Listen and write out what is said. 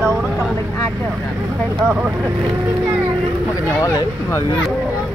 ឡូនោះចង់លេងអាចទៅ មកកញ្ញលើមើល។